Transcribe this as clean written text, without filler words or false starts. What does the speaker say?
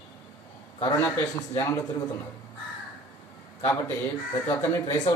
Corona patients జనంలో తిరుగుతున్నారు కాబట్టి ప్రతి ఒక్కరిని ట్రేస్ అవుట్.